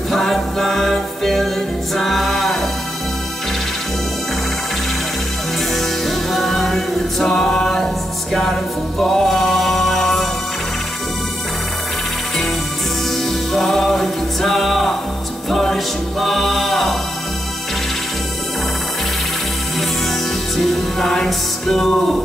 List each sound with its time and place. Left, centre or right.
0.1 s music: centre
2.0 s a capella: centre
5.8 s music: centre
13.2 s music: centre
20.5 s music: centre